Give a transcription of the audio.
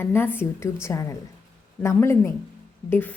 Anna's YouTube channel. നമ്മളിന്നേ.